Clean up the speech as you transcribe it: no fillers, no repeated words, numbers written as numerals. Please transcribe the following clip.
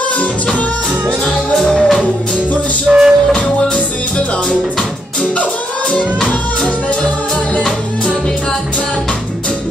And I know for sure you will see the light. به دنبال حقیقت.